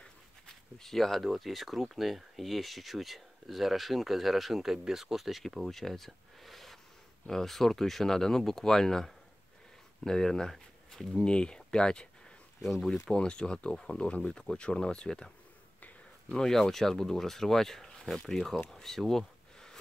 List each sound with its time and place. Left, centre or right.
0.0 s speech: centre
11.2 s speech: centre
13.0 s speech: centre
18.7 s bee: centre